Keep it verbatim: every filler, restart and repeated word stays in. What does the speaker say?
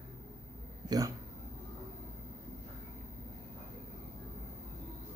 Yeah.